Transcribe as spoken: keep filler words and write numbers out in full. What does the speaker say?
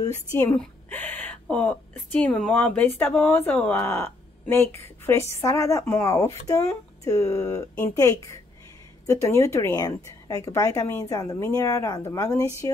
Steam or steam more vegetables or make fresh salad more often to intake good nutrient like vitamins and mineral and magnesium.